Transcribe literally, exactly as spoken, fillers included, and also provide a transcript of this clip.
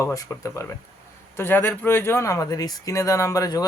সহবাস করতে পারবেন। তো যাদের প্রয়োজন আমাদের স্ক্রিনে দেওয়া নাম্বারে যোগাযোগ।